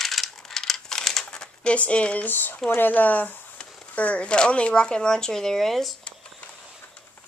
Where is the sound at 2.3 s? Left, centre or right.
Left; by 5.9 s centre.